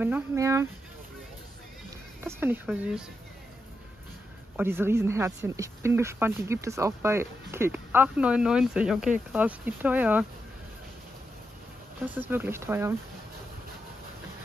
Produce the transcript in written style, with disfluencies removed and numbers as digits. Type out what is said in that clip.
Noch mehr. Das finde ich voll süß. Oh, diese Riesenherzchen. Ich bin gespannt, die gibt es auch bei Kik. 8,99. Okay, krass, wie teuer. Das ist wirklich teuer.